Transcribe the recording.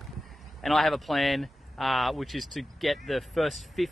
And I have a plan, which is to get the first